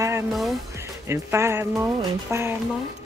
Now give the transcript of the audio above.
Five more and five more and five more.